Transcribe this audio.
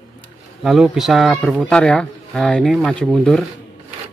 Lalu bisa berputar ya. Nah, ini maju mundur.